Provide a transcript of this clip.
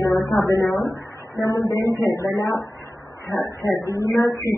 තබනවා. නමුත් දැන් තැබීම.